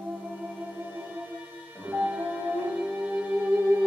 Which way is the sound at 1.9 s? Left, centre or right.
Right.